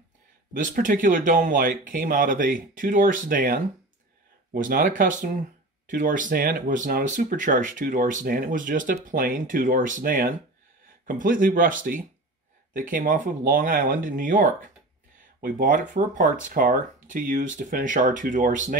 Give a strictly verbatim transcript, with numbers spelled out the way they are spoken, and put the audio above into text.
This particular dome light came out of a two-door sedan, was not a custom two-door sedan, it was not a supercharged two-door sedan, it was just a plain two-door sedan, completely rusty, that came off of Long Island in New York. We bought it for a parts car to use to finish our two-door sedan.